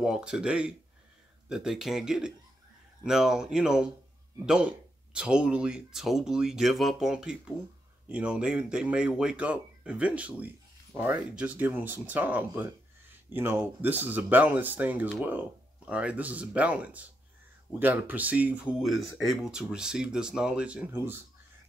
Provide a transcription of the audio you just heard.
Walk today that they can't get it. Now, you know, don't totally, totally give up on people. You know, they may wake up eventually. All right, just give them some time. But, you know, this is a balance thing as well. All right, this is a balance. We got to perceive who is able to receive this knowledge and who's